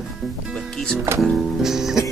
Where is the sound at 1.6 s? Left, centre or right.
Centre.